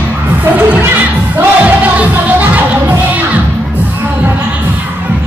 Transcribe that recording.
Số 9 ạ. Rồi, bây giờ thì mời cô ra khỏi với em nào.